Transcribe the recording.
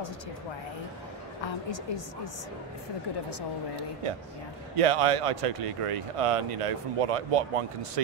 Positive way is for the good of us all, really. Yeah, I totally agree. And you know, from what one can see.